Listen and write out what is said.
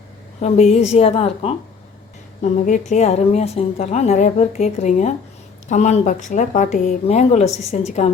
ரொம்ப ஈஸியாக தான் இருக்கும். நம்ம வீட்லேயே அருமையாக செஞ்சு தரலாம். நிறையா பேர் கேட்குறீங்க கமெண்ட் பாக்ஸில், பாட்டி மேங்கோ லஸ்ஸி செஞ்சு காமி.